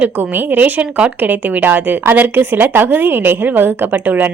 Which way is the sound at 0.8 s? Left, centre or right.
Right.